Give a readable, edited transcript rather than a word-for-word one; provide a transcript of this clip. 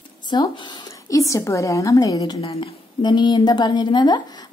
So ഈ step വരെയാണ് നമ്മൾ എഴുതിയിട്ടുണ്ടായിരുന്നത്. Then ഇനി എന്താ പറഞ്ഞിരുന്നത്?